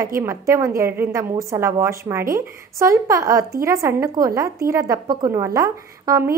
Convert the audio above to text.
ಮತ್ತೆ ಒಂದು 2ರಿಂದ 3 ಸಲ ವಾಶ್ ಮಾಡಿ ಸ್ವಲ್ಪ ತೀರಾ ಸಣ್ಣಕ್ಕೂ ಅಲ್ಲ, ತೀರಾ ದಪ್ಪಕ್ಕೂ ಅಲ್ಲ.